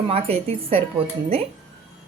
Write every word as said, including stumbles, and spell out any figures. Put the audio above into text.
మాకైతే ఇది సరిపోతుంది.